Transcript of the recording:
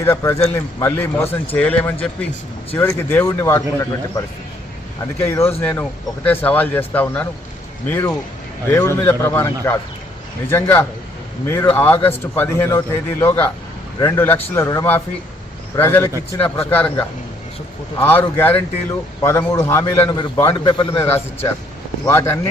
మీద ప్రజల్ని మళ్ళీ మోసం చేయలేమని చెప్పి చివరికి దేవుణ్ణి వాడుకున్నటువంటి పరిస్థితి. అందుకే ఈరోజు నేను ఒకటే సవాల్ చేస్తా ఉన్నాను, మీరు దేవుడి మీద ప్రమాణం కాదు, నిజంగా మీరు ఆగస్టు 15వ తేదీలోగా 2 లక్షల రుణమాఫీ ప్రజలకు ఇచ్చిన ప్రకారంగా 6 గ్యారంటీలు 13 హామీలను మీరు బాండ్ పేపర్ల మీద రాసిచ్చారు. వాటన్ని.